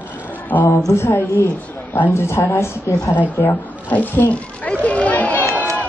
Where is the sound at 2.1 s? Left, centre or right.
Left.